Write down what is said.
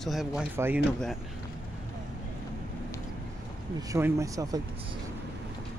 Still have Wi-Fi, you know that. I'm just showing myself like this.